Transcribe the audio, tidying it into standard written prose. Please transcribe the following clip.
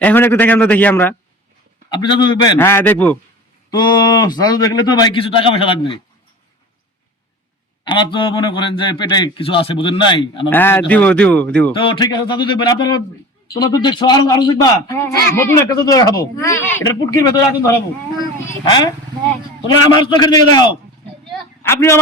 এখন একটু দেখেন তো দেখি আমরা। আপনি জাদু দেখবেন? হ্যাঁ, দেখবো। তো জাদু দেখলে তো ভাই কিছু টাকা পয়সা লাগবে। আমার তো মনে করেন যে পেটে কিছু আছে, বুঝেন নাই আমার। হ্যাঁ, দিব দিব দিব। তো ঠিক আছে, জাদু দেখবেন আপনারা। তোমরা তো দেখছো, আরো আরো দেখবা। নতুন একটা জাদু দেখাবো, এটা পুটকির ভেতরে আগুন ধরাবো। হ্যাঁ, তোমরা আমার চোখের দিকে দেখাও, আপনি।